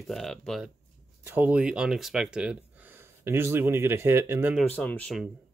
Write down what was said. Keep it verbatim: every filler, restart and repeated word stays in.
That, but totally unexpected. And usually when you get a hit, and then there's some, some.